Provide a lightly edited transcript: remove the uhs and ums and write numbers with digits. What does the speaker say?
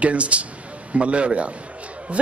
Against malaria.